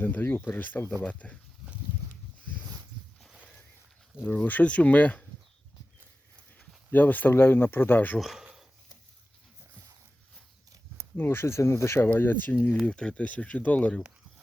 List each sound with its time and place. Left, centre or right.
0.0 s speech: left
4.4 s speech: left
6.9 s speech: left
8.2 s speech: centre
11.2 s speech: left
12.1 s speech: left
12.8 s speech: centre